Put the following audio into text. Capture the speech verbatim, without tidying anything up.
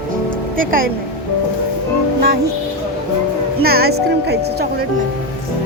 ते काय नाही नाही नाही, आईस्क्रीम खायची, चॉकलेट नाही.